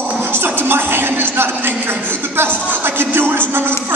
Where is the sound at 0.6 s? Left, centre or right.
Right.